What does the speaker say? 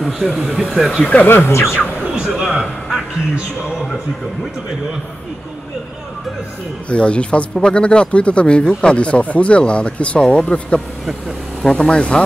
427 Camargos. Fuzelar, aqui sua obra fica muito melhor e com o menor preço. Aí, ó, a gente faz propaganda gratuita também, viu, Calixto? Ó, Fuzelar, aqui sua obra fica pronta mais rápido.